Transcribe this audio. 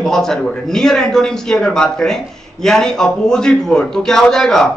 बहुत सारे वर्ड है। नियर एंटोनिम्स की अगर बात करें यानी अपोजिट वर्ड, तो क्या हो जाएगा?